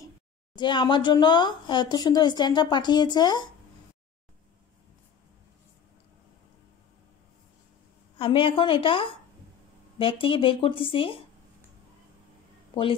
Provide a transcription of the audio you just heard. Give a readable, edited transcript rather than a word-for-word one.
যে আমার জন্য এত সুন্দর স্ট্যান্ডটা পাঠিয়েছে। আমি এখন এটা ব্যাগ থেকে বের করতেছি।